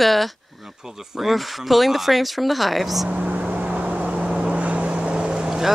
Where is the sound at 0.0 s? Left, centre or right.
Centre.